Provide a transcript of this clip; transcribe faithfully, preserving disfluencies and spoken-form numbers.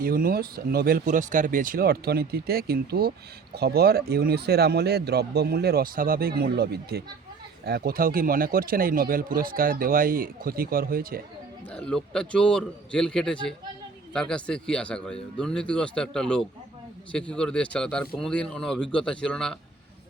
Yunus Nobel পুরস্কার পেয়েছিল অর্থনীতিতে, কিন্তু খবর ইউনূসের আমলে দ্রব্যমূল্যের অস্বাভাবিক মূল্যবৃদ্ধি। আহ, কোথাও কি মনে করছেন এই নোবেল পুরস্কার দেওয়াই ক্ষতিকর হয়েছে? না, লোকটা চোর, জেল খেটেছে, তার কাছ থেকে কী আশা করা যাবে? দুর্নীতিগ্রস্ত একটা লোক, সে কী করে দেশ চালায়? তার কোনোদিন কোনো অভিজ্ঞতা ছিল না।